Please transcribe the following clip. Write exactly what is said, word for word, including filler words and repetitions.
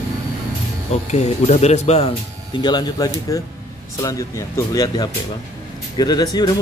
Oke, udah beres Bang. Tinggal lanjut lagi ke selanjutnya. Tuh, lihat di H P Bang. Gradasinya udah